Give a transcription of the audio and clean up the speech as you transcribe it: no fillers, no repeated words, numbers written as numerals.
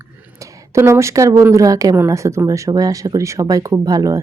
তো নমস্কার বন্ধুরা, কেমন আছো তোমরা সবাই? আশা করি সবাই খুব ভালো।